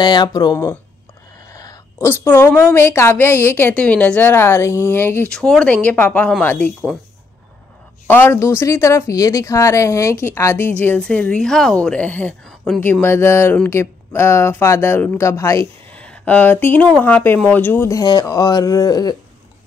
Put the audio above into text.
नया प्रोमो। उस प्रोमो में काव्या ये कहती हुई नजर आ रही हैं कि छोड़ देंगे पापा हम आदि को, और दूसरी तरफ ये दिखा रहे हैं कि आदि जेल से रिहा हो रहे हैं। उनकी मदर, उनके फादर, उनका भाई, तीनों वहाँ पे मौजूद हैं और।